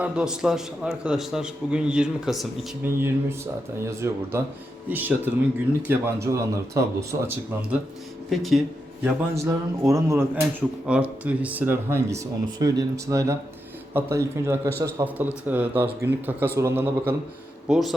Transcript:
Dostlar, arkadaşlar, bugün 20 Kasım 2023 zaten yazıyor burada. İş yatırımın günlük yabancı oranları tablosu açıklandı. Peki yabancıların oran olarak en çok arttığı hisseler hangisi, onu söyleyelim sırayla. Hatta ilk önce arkadaşlar haftalık, daha günlük takas oranlarına bakalım. Borsa